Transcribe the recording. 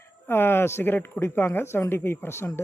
Cigarette குடிப்பாங்க 75%.